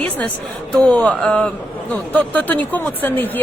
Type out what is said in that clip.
Бізнес, то ну то нікому це не є.